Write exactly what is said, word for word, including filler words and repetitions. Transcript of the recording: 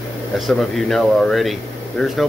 As some of you know already, there's no